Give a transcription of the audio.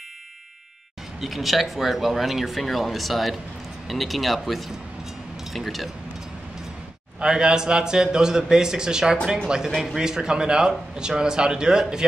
You can check for it while running your finger along the side and nicking up with your fingertip. Alright guys, so that's it. Those are the basics of sharpening. I'd like to thank Reese for coming out and showing us how to do it. If you